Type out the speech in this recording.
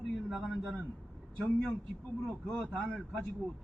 나가는 자는 정령 기쁨으로 그 단을 가지고.